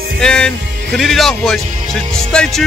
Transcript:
En geniet die dag, boys. So stay tuned.